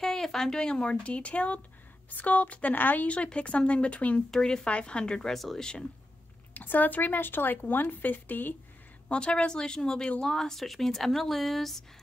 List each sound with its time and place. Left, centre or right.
0.0 s speech: centre; by 1.6 s left
2.0 s speech: left
2.7 s speech: left
3.3 s speech: left
4.3 s speech: centre
4.6 s speech: left
5.3 s speech: centre
5.6 s speech: centre
6.5 s speech: left
9.1 s speech: left; by 11.8 s centre